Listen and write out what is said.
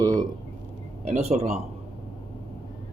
என்ன சொல்கிறான்?